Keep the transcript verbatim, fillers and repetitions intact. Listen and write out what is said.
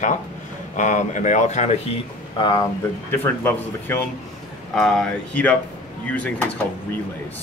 Top, um, and they all kind of heat, um, the different levels of the kiln uh, heat up using things called relays.